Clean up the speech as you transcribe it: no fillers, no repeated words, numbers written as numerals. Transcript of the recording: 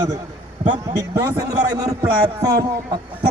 അപ്പം big boss എന്ന് പറയുന്ന ഒരു പ്ലാറ്റ്ഫോം അത്ര.